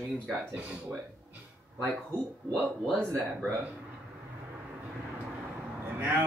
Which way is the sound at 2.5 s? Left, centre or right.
Centre.